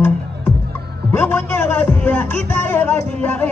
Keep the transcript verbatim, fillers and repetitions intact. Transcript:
Yugunye gadiya itare gadiya.